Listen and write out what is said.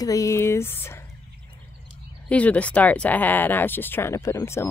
These are the starts I had. I was just trying to put them somewhere.